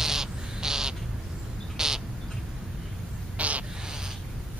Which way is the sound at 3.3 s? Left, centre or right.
Right.